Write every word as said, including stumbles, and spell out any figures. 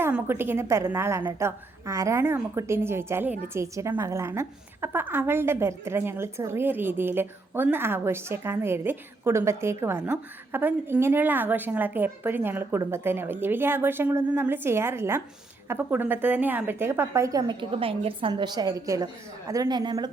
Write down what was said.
അമ്മുക്കുട്ടിക്ക് ഇന്ന് പിറന്നാളാണ് കേട്ടോ. ആരാണ് അമ്മുക്കുട്ടി എന്ന് ചോദിച്ചാൽ എന്റെ ചേച്ചിയുടെ മകളാണ്. അപ്പോൾ അവളുടെ ബർത്ത്ഡേ ഞങ്ങൾ ചെറിയ രീതിയിൽ ഒന്ന് ആഘോഷിച്ചേക്കാമെന്ന് കരുതി കുടുംബത്തേക്ക് വന്നു. അപ്പം ഇങ്ങനെയുള്ള ആഘോഷങ്ങളൊക്കെ എപ്പോഴും ഞങ്ങൾ കുടുംബത്തിൽ തന്നെ, വലിയ വലിയ ആഘോഷങ്ങളൊന്നും നമ്മൾ ചെയ്യാറില്ല. അപ്പോൾ കുടുംബത്തിൽ തന്നെ ആകുമ്പോഴത്തേക്ക് പപ്പായ്ക്കും അമ്മയ്ക്കൊക്കെ ഭയങ്കര സന്തോഷമായിരിക്കുമല്ലോ. അതുകൊണ്ട് തന്നെ നമ്മൾ.